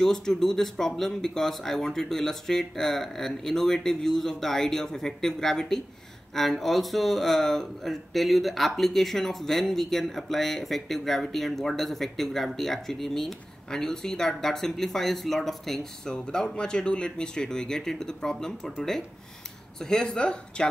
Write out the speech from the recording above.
Chose to do this problem because I wanted to illustrate an innovative use of the idea of effective gravity, and also tell you the application of when we can apply effective gravity and what does effective gravity actually mean. And you'll see that that simplifies a lot of things. So without much ado, let me straight away get into the problem for today. So here's the challenge.